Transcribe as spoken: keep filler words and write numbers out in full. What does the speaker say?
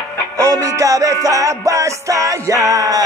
Oh, mi cabeza va a estallar.